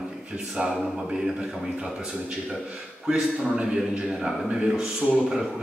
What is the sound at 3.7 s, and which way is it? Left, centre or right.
Speech, centre.